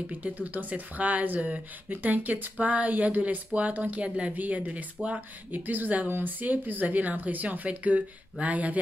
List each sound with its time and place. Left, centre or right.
0.1 s speech: right